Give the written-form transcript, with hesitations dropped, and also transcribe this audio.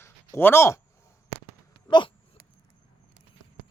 กลัวเนาะ โด